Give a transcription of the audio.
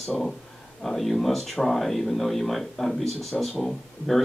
So you must try, even though you might not be successful, very.